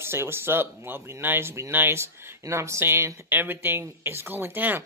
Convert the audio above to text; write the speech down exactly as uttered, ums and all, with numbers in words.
Say what's up. Well, be nice, be nice. You know what I'm saying? Everything is going down.